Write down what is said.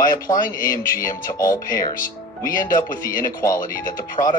By applying AMGM to all pairs, we end up with the inequality that the product